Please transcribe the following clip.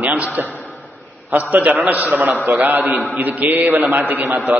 ಅನ್ಯಾಂಶ್ಚ ಹಸ್ತಚರಣಶ್ರವಣತ್ವಗಾದೀನ್. ಇದು ಕೇವಲ ಮಾತಿಗೆ ಮಾತ್ರ.